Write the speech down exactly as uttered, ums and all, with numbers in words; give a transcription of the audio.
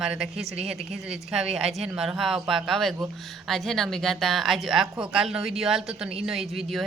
મારે તો ખીચડી હે તે ખીચડી જ ખાવી. આજે ને મારો હાવ પાક આવે ગો. આજે ને અમે ગાતા, આજ આખો કાલનો વિડીયો હાલતો હતો ને એનો જ વિડીયો.